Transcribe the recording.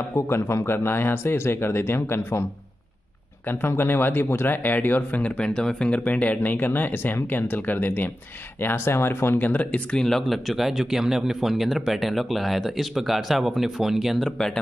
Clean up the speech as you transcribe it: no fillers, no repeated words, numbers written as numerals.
आपको कंफर्म करना है, यहाँ से इसे कर देते हैं हम कंफर्म। कंफर्म करने के बाद ये पूछ रहा है add your fingerprint, तो हमें फिंगरप्रिंट ऐड नहीं करना है, इसे हम कैंसिल कर देते हैं। यहाँ से हमारे फ़ोन के अंदर स्क्रीन लॉक लग चुका है, जो कि हमने अपने फ़ोन के अंदर पैटर्न लॉक लगाया था। इस प्रकार से आप अपने फ़ोन के अंदर पैटर्न